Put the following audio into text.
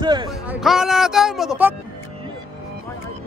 Call out that motherfucker.